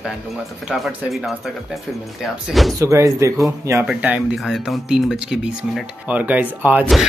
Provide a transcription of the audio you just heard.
पहन लूंगा। तो फटाफट से अभी नाश्ता करते हैं, फिर मिलते हैं आपसे। सो गाइज देखो यहाँ पे टाइम दिखा देता हूँ, 3:20। और गाइज आज।